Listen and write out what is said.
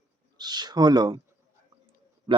16।